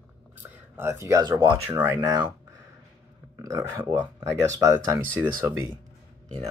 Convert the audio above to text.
If you guys are watching right now, well, I guess by the time you see this, it'll be, you know,